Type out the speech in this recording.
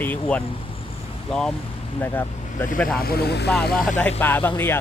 ตีอวน ล้อมนะครับเดี๋ยวจะไปถามคุณลุงคุณป้าว่าได้ปลาบ้างหรือยัง